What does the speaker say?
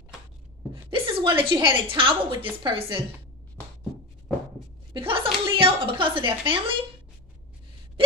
This is one that you had a tower with this person. Because of Leo or because of their family.